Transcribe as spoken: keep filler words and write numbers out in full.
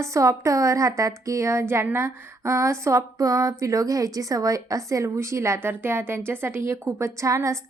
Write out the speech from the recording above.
Soft राहतात की ज्यांना सॉफ्ट पिलो घ्यायची सवय असेल उशीला तर त्या त्यांच्यासाठी हे खूपच छान असतं.